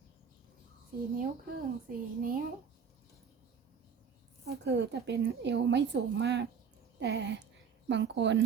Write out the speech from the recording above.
4 นิ้วครึ่ง4 นิ้ว ก็คือจะเป็นเอวไม่สูงมาก แต่ บางคน